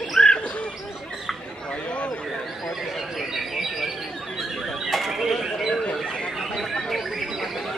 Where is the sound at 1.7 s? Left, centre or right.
Left.